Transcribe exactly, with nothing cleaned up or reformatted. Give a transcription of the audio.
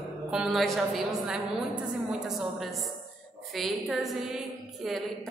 Como nós já vimos, né, muitas e muitas obras feitas e que ele